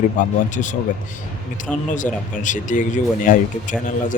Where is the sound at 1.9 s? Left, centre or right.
Left.